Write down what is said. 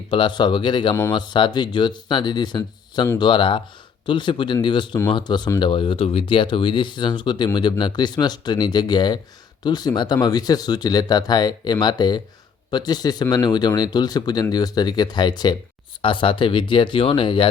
પલાસવા વગેરે ગામોમાં સાધ્વી જ્યોત્સના દીદી સત્સંગ દ્વારા તુલસી પૂજન દિવસનું મહત્વ સમજાવાયું હતું. વિદ્યાર્થીઓ વિદેશી સંસ્કૃતિ મુજબના ક્રિસમસ ટ્રીની જગ્યાએ તુલસી માતામાં વિશેષ રુચિ લેતા થાય એ માટે 25 ડિસેમ્બરની ઉજવણી તુલસી પૂજન દિવસ તરીકે થાય છે. આ સાથે વિદ્યાર્થીઓને.